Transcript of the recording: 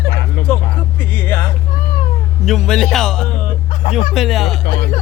ส่งคือเปียก ยุ่มไปแล้ว ยุ่มไปแล้ว ตอน